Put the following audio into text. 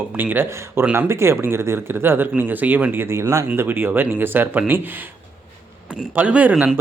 அப்படிங்கிற ஒரு நம்பிக்கை அப்படிங்கிறது இருக்கிறது. அதற்கு நீங்கள் செய்ய வேண்டியது எல்லாம் இந்த வீடியோவை நீங்கள் ஷேர் பண்ணி பல்வேறு நண்பர்.